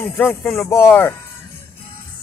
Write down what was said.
Drunk from the bar.